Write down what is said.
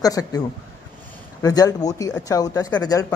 कर सकते हो। रिजल्ट बहुत ही अच्छा होता है इसका। रिजल्ट।